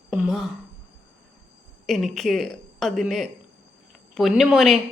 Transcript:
ഉമ്മ, എനിക്ക് അതിന്. പൊന്നുമോനെ,